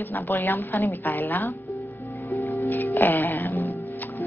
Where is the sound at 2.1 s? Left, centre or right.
Left.